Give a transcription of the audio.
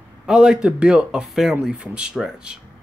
I like to build a family from scratch.